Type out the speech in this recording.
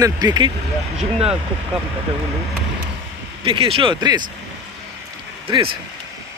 ال piquet، جبنا ال coupe-câble بعدا هو الأول. Piquet شو دريس دريس.